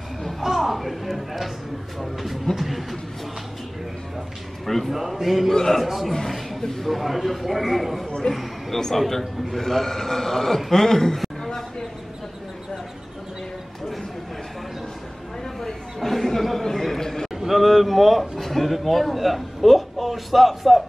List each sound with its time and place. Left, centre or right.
0.7 s speech: centre
2.5 s speech: centre
4.6 s a man's voice: centre
4.9 s speech: centre
5.5 s a man's voice: centre
6.2 s speech: centre
6.6 s a man's voice: centre
6.9 s a man's voice: centre
9.6 s a man's voice: centre
15.6 s speech: centre
17.5 s a sound: centre
18.4 s a man's voice: centre